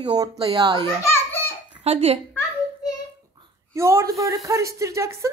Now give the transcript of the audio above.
Yoğurtla yağı. Hadi. Yoğurdu böyle karıştıracaksın.